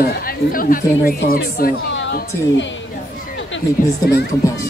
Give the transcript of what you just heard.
We turn our thoughts to great wisdom and compassion.